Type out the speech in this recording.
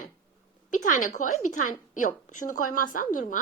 Bir tane koy, bir tane yok. Şunu koymazsan durmaz.